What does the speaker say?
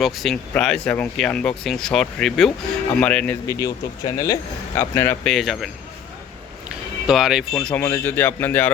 Unboxing price এবং কি unboxing short review আমার এনএসবিডি ইউটিউব চ্যানেলে আপনারা পেয়ে যাবেন। তো আর এই ফোন সম্বন্ধে যদি আপনাদের আরও